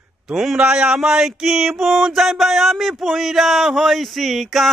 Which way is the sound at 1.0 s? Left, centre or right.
Centre.